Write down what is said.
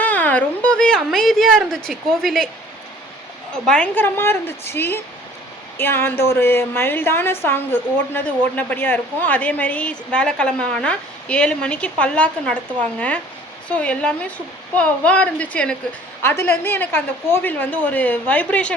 ரொம்பவே அமைதியாக இருந்துச்சு கோவிலே, பயங்கரமாக இருந்துச்சு. அந்த ஒரு மைல்டான சாங்கு ஓடினது ஓடினபடியாக இருக்கும். அதே மாதிரி வேலைக்கிழமை ஆனால் 7 மணிக்கு பல்லாக்கு நடத்துவாங்க. ஸோ எல்லாமே சூப்பராக இருந்துச்சு எனக்கு. அதுலேருந்து எனக்கு அந்த கோவில் வந்து ஒரு வைப்ரேஷன்.